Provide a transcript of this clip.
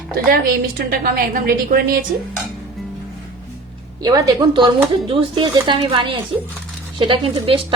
তো যাই হোক, এই মিশ্রণটাকে আমি একদম রেডি করে নিয়েছি। এবার দেখুন, তরমুজের জুস দিয়ে যেটা আমি বানিয়েছি সেটা কিন্তু বেশ।